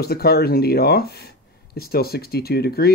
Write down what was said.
The car is indeed off. It's still 62 degrees.